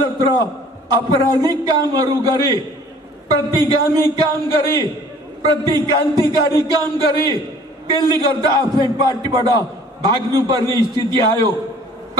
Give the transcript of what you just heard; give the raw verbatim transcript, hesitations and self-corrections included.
र अपराधिक कामहरू गरे, प्रतिगामी काम गरे, प्रतिक्रान्तिकारी काम गरे, त्यसले गर्दा आफ्नै पार्टीबाट भाग्नुपर्ने स्थिति आयो।